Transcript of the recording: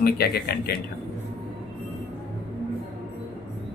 में क्या क्या कंटेंट है।